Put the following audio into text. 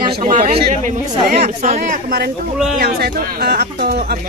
Kemarin saya soalnya kemarin tuh yang saya tuh.